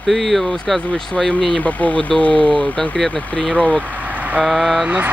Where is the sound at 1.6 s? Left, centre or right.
Left.